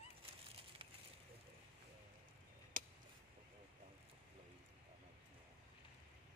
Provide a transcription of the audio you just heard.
ចង់ផុតលុយដល់នៅឈ្មោះ។